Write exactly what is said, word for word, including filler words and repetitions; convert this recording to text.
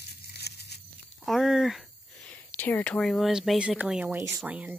Our territory was basically a wasteland.